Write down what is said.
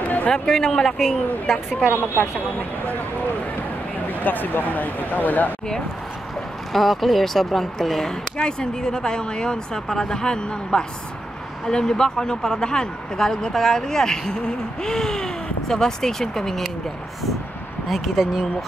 Hanap kami ng malaking taxi para magkasya kami. Big taxi ba ako nakikita? Wala. Here? Oo, clear. Sobrang clear. Guys, nandito na tayo ngayon sa paradahan ng bus. Alam niyo ba kung anong paradahan? Tagalog na Tagalog yan. Sa bus station kami ngayon, guys. Nakikita niyo yung mukha.